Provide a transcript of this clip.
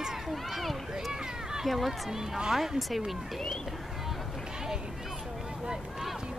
It's called Powerade. Yeah, let's not and say we did. Okay, so what do you